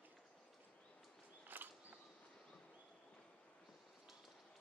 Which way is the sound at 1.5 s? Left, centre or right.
Right.